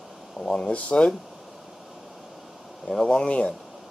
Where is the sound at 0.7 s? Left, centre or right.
Left.